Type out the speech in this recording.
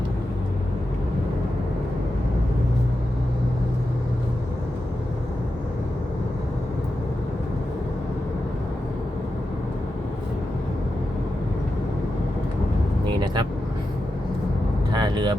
นี่นะครับ ท่าเรือ